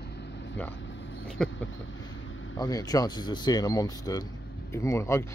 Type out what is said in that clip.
No. I think the chances of seeing a monster is more.